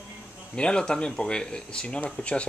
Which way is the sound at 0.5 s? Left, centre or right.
Centre.